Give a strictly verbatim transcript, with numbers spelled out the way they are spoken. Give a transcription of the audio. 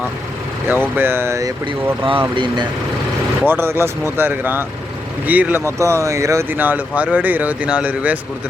எவ்வ எப்படி ஓடுறான் அப்படின்னு. ஓடுறதுக்கெல்லாம் ஸ்மூத்தாக இருக்கிறான். கீரில் மொத்தம் இருபத்தி நாலு ஃபார்வேர்டு, இருபத்தி நாலு ரிவேர்ஸ் கொடுத்துரு.